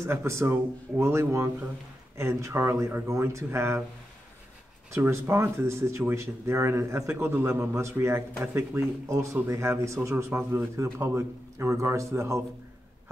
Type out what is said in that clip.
Episode, Willy Wonka and Charlie are going to have to respond to the situation. They are in an ethical dilemma, must react ethically. Also, they have a social responsibility to the public in regards to the health.